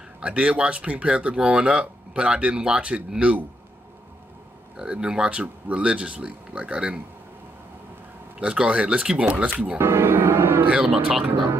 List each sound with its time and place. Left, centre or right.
0.2 s speech: right
4.7 s speech: centre
8.4 s speech: centre
9.8 s music: right
10.7 s speech: centre